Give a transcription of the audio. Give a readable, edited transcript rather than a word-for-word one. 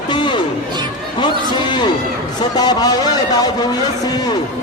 ตี้ Group C Star Power by TSC.